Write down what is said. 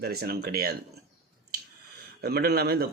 தரிசனம் கிடையாது. அது மட்டும் இல்லாமல் இந்த